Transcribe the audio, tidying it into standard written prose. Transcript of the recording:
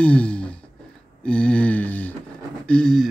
E.